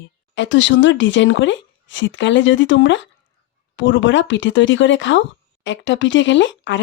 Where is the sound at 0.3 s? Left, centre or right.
Left.